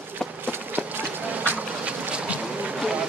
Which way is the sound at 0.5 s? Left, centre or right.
Right.